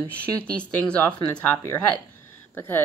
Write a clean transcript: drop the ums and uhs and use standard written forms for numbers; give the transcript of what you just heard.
Shoot these things off from the top of your head, because